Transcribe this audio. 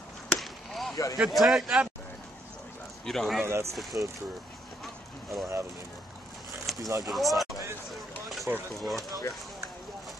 Good take that. You don't have. No, that's the code for. I don't have him anymore. He's not giving sign. Por favor. Yeah.